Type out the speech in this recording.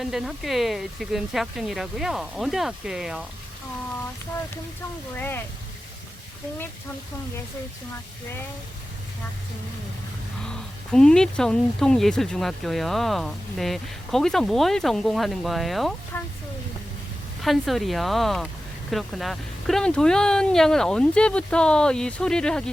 된 학교에 지금 재학 중이라고요? 어느 학교예요? 서울 금천구의 국립전통예술중학교에 재학 중입니다. 국립전통예술중학교요. 네. 거기서 뭘 전공하는 거예요? 판소리. 판소리요. 그렇구나. 그러면 도연 양은 언제부터 이 소리를 하기